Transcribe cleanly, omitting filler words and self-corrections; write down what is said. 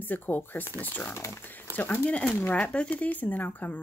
Whimsical Christmas Journal. So I'm going to unwrap both of these and then I'll come